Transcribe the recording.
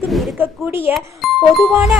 இருக்கக்கூடிய பொதுவான